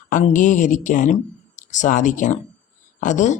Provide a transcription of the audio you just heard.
അംഗീകരിക്കാനും സാധിക്കണം. അത്.